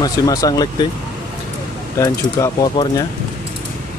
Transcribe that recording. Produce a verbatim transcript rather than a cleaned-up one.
Masih masang lighting dan juga powernya.